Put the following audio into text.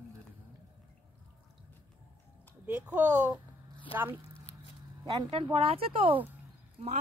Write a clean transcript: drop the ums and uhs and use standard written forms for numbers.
দেখো গাম প্যান্ট ট্যান্ট পরা আছে তো। মা।